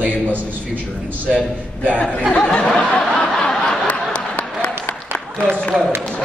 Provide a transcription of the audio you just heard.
In Wesley's future, and it said that. I mean, that's the sweater. So.